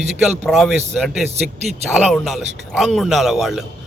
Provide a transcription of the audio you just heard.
Physical prowess అంటే శక్తి చాలా ఉండాలి, స్ట్రాంగ్ ఉండాలి వాళ్ళు.